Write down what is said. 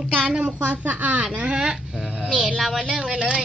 การทำความสะอาดนะฮะ นี่เรามาเริ่มกันเลย